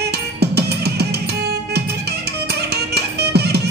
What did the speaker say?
(no speech)